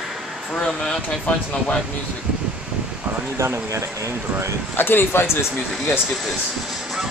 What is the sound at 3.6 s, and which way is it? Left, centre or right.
Speech, right.